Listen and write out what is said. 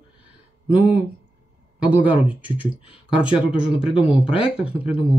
Ну, облагородить чуть-чуть. Короче, я тут уже напридумывал проектов, напридумывал.